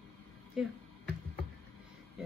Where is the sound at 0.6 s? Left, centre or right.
Centre.